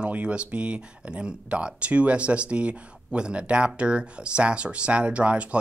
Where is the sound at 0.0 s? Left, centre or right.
Right.